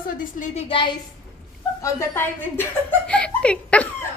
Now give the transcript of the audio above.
Also this lady, guys, all the time in the TikTok.